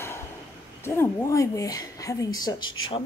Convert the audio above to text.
Don't know why we're having such trouble.